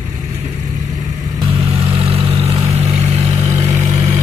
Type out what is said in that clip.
(no speech)